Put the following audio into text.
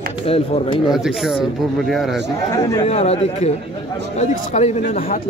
1040. هذيك بومليار هذيك. بومليار هذيك تقريبا أنا حاط.